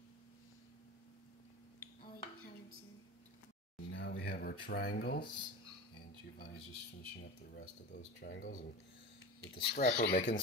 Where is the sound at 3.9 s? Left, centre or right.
Left.